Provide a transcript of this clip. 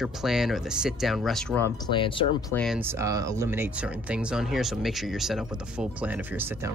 Plan or the sit-down restaurant plan. Certain plans eliminate certain things on here, so make sure you're set up with a full plan if you're a sit-down.